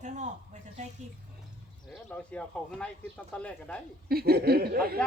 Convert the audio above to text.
ข้างนอกไปจะใช้คลิป เออเราเชียร์เข้าข้างในคือตอนแรกก็ได้